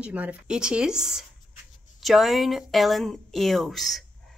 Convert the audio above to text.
You might have. It is Joan Ellen Eales.